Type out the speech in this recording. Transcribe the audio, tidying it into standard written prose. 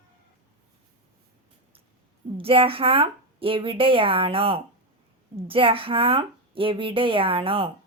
ജഹാം എവിടെയാണോ. ജഹാം എവിടെയാണോ.